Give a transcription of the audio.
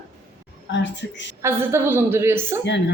Artık Hazırda bulunduruyorsun. Yani.